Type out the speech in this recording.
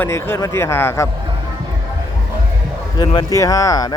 วันนี้คืนวันที่5ครับ คืนวันที่5นะ